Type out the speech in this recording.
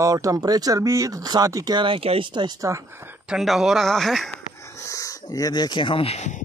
और टेम्परेचर भी साथ ही कह रहे हैं कि आहिस्ता आहिस्ता ठंडा हो रहा है। ये देखें हम।